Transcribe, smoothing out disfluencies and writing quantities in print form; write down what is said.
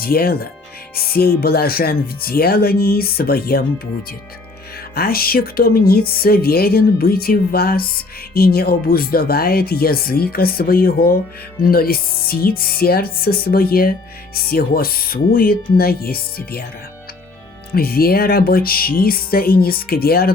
Дело, сей блажен в делании своем будет. Аще кто мнится верен быти в вас и не обуздовает языка своего, но льстит сердце свое, сего суетна есть вера. Вера бо чиста и нескверна.